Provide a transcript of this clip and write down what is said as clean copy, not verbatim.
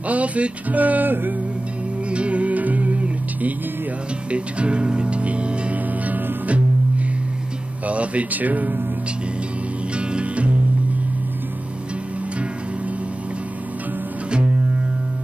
Of eternity, of eternity, of eternity.